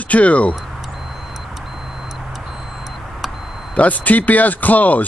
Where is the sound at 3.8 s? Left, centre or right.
Left.